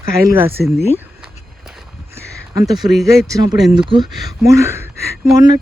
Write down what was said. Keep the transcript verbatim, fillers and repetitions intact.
కాయలు కాసింది. అంత ఫ్రీగా ఇచ్చినప్పుడు ఎందుకు? మొన్న మొన్న.